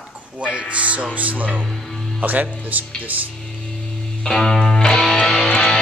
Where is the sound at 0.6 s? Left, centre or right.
Right.